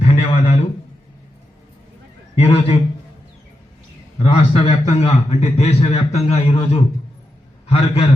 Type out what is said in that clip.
ధన్యవాదాలు. ఈరోజు రాష్ట్ర వ్యాప్తంగా అంటే దేశవ్యాప్తంగా ఈరోజు హర్ ఘర్.